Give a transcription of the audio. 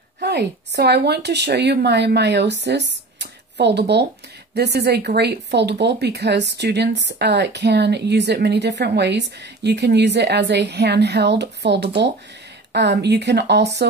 Hi, so I want to show you my Myosis foldable. This is a great foldable because students can use it many different ways. You can use it as a handheld foldable. You can also